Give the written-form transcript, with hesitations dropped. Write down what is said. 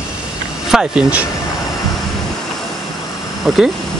5 inch. Okay.